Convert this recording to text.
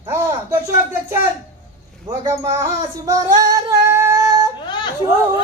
হ্যাঁ দর্শক দেখছেন, বগা মাছ মারে রে।